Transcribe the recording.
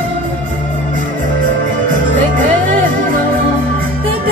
Te tengo.